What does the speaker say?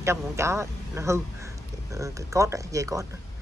Trong con chó nó hư cái cốt đấy, dây cốt.